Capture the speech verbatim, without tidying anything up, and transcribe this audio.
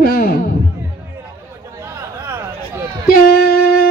Cha.